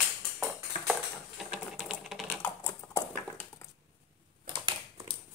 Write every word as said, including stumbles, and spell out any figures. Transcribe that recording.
(no speech)